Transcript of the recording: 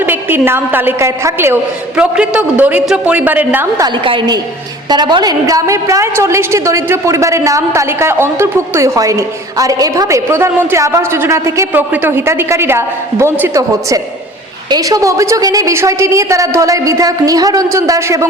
ব্যক্তির নাম তালিকায় থাকলেও প্রকৃত দরিদ্র পরিবারের নাম তালিকায় নেই। তারা বলেন, গ্রামের প্রায় 40টি দরিদ্র পরিবারের নাম তালিকায় অন্তর্ভুক্তই হয়নি। আর এভাবে প্রধানমন্ত্রী আবাস যোজনা থেকে প্রকৃত হিতাধিকারীরা বঞ্চিত হচ্ছেন। এইসব অভিযোগ এনে বিষয়টি নিয়ে তারা ধলাই বিধায়ক নিহার রঞ্জন দাস এবং